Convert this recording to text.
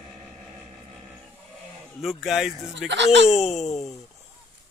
Look guys, this big, oh.